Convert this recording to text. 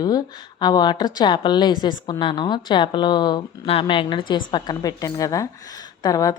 ఆ వాటర్ చేపల్లో వేసేసుకున్నాను. చేపలు మ్యాగ్నెట్ చేసి పక్కన పెట్టాను కదా. తర్వాత.